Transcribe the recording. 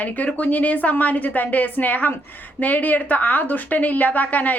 തനിക്കൊരു കുഞ്ഞിനെയും സമ്മാനിച്ച് തന്റെ സ്നേഹം നേടിയെടുത്ത ആ ദുഷ്ടനെ ഇല്ലാതാക്കാനായി.